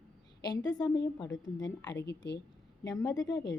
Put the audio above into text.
ఎంత సమయం పడుతుందని అడిగితే నెమ్మదిగా.